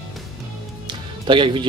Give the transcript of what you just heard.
Tak jak widzieliście,